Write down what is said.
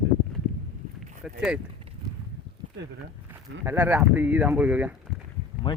कच्चे आहेत. चला रे, आपली ईद आंबोळ घेऊया.